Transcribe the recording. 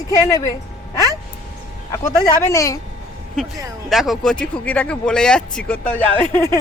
খেয়ে নেবে। হ্যাঁ, আর কোথাও যাবে নে? দেখো কচি খুকিটাকে বলে যাচ্ছি কোথাও যাবে।